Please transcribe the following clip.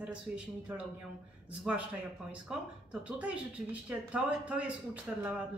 Interesuje się mitologią, zwłaszcza japońską, to tutaj rzeczywiście to jest uczta dla